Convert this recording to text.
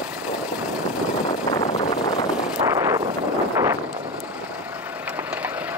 (no speech)